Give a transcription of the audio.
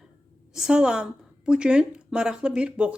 Salam, bu gün maraqlı bir boğça.